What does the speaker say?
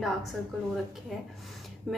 Dark circle हो रखे हैं। मैं।